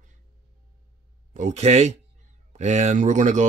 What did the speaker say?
Okay, and we're going to go